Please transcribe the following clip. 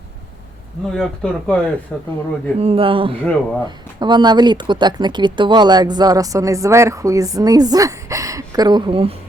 Ну, як торкаєшся, то вроді жива. Вона влітку так не квітувала, як зараз, вони зверху і знизу кругом.